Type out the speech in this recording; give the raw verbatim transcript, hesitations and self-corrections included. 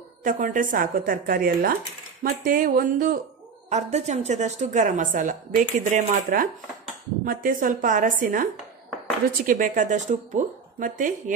ತಗೊಂಡ್ರೆ ಸಾಕು ತರಕಾರಿ ಎಲ್ಲ. ಮತ್ತು ಒಂದು ಅರ್ಧ ಚಮಚದಷ್ಟು ಗರಂ ಮಸಾಲ ಬೇಕಿದ್ರೆ ಮಾತ್ರ, ಮತ್ತು ಸ್ವಲ್ಪ ಅರಸಿನ, ರುಚಿಗೆ ಬೇಕಾದಷ್ಟು ಉಪ್ಪು, ಮತ್ತು.